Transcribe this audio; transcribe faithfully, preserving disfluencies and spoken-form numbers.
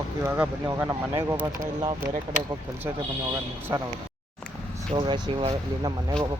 ಇವಾಗ ಬನ್ನಿ ಹೋಗೋಣ, ಮನೆಗೆ ಹೋಗ್ಬೇಕಾ ಇಲ್ಲ ಬೇರೆ ಕಡೆ ಹೋಗ್ಬೇಕು, ಕೆಲಸ ಐತೆ. ಬನ್ನಿ ಹೋಗೋಣ, ಮುಗ್ಸೋಣ ಹೋಗೋಣ. ಸೊ ಗೈಸ್, ಇವಾಗ ಇಲ್ಲಿಂದ ಮನೆಗೆ ಹೋಗ್ಬೇಕು.